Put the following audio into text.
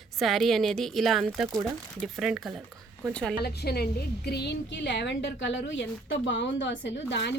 శారీ అనేది ఇలా అంతా కూడా డిఫరెంట్ కలర్ కొంచెం కలెక్షన్ అండి. గ్రీన్కి లావెండర్ కలరు ఎంత బాగుందో అసలు. దాని.